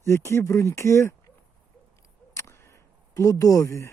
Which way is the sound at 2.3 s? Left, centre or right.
Left.